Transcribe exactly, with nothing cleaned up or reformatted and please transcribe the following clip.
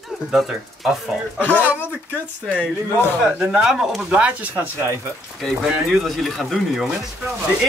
dat er afvalt. Ah, wat een kutstreek. Jullie mogen de namen op het blaadjes gaan schrijven. Oké, ik ben benieuwd wat jullie gaan doen nu, jongens. De